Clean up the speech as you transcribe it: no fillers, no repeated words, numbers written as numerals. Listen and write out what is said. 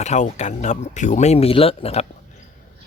เท่ากันนะครับ ผิวไม่มีเลอะนะครับ